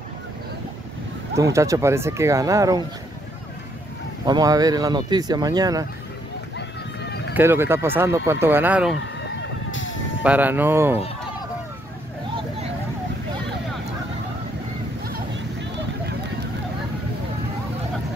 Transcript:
Estos muchachos parece que ganaron. Vamos a ver en la noticia mañana qué es lo que está pasando, cuánto ganaron, para no.